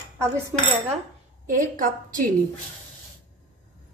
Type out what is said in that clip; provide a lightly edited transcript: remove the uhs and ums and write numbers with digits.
अब इसमें जाएगा 1 कप चीनी।